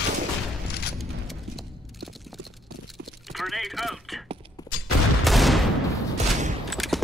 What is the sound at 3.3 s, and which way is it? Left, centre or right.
Speech, centre.